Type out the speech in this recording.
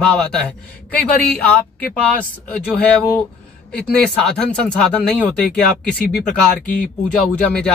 भाव आता है। कई बारी आपके पास जो है वो इतने साधन संसाधन नहीं होते कि आप किसी भी प्रकार की पूजा वूजा में।